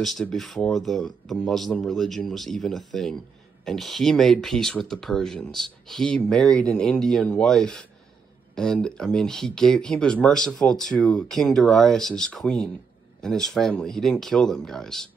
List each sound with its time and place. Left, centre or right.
0.0 s speech: centre